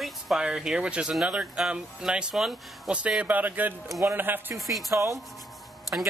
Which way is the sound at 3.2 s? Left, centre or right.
Right.